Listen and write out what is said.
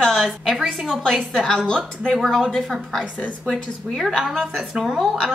Because every single place that I looked, they were all different prices, which is weird. I don't know if that's normal. I don't